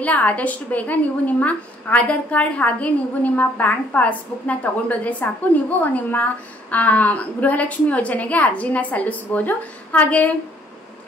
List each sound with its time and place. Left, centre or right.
0.0 s a woman's voice: centre